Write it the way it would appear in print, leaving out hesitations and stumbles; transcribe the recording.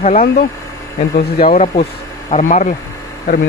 Jalando. Entonces ya ahora pues armarla. Terminar.